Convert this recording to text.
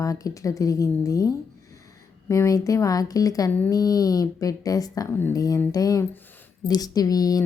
వాకిట్లో తిరిగింది. మేమైతే వాకిలికి అన్నీ పెట్టేస్తామండి. అంటే దిష్టివి.